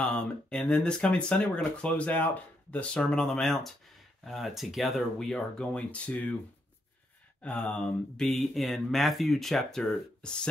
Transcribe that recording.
And then this coming Sunday, we're going to close out the Sermon on the Mount together. We are going to be in Matthew chapter